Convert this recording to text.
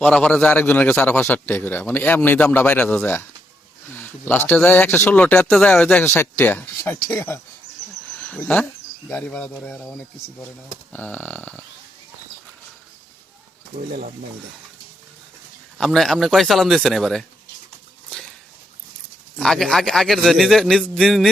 পরে পরে যায় আরেকজনের কাছে আরো 5-7 টাকা করে, মানে এমনি দামটা বাইরে যায়, লাস্টে যায় 116 টাকাতে যায়, হয়ে যায় 160 টাকা। 60 টাকা। ওই যে হ্যাঁ? গাড়ি ভাড়া ধরে আর অনেক কিছু ধরে না, কইলে লাভ নাই এটা। আপনি কয় চালান দিয়েছেন এবারে? আগের যে নিজে।